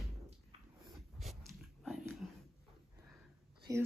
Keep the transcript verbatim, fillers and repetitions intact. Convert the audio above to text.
I mean, feels.